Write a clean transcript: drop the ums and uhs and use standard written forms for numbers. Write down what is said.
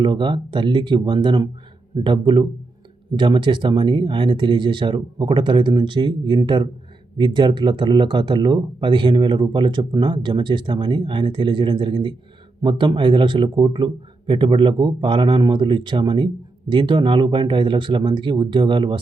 లోగా తల్లికి వందనం డబ్బులు జమ చేస్తామని ఆయన తెలియజేశారు. 1వ తరగతి నుంచి ఇంటర్ విద్యార్థుల తల్లుల ఖాతాల్లో 15,000 రూపాయల చొప్పున జమ చేస్తామని ఆయన తెలియజేయడం జరిగింది. మొత్తం 5 లక్షల కోట్లు పెట్టుబడులకు పాలనానుమతులు ఇచ్చామని, దీంతో 4.5 లక్షల మందికి ఉద్యోగాలు.